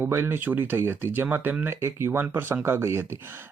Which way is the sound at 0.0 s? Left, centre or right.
Right.